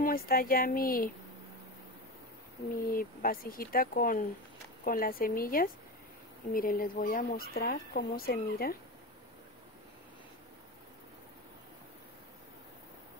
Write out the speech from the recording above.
Cómo está ya mi vasijita con las semillas. Y miren, les voy a mostrar cómo se mira.